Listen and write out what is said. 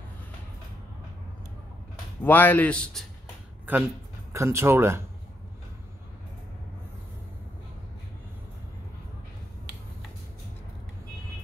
Wireless controller.